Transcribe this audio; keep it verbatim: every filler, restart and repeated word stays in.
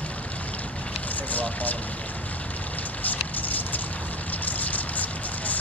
I think a lot.